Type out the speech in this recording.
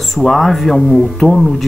Suave a um outono de